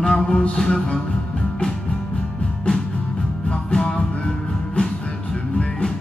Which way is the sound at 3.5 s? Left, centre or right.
Left.